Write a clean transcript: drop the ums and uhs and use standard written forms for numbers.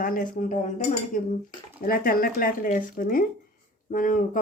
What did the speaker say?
వేసుకుంటూ ఉంటే మనకి ఇలా తెల్ల క్లాత్లు వేసుకుని మనం.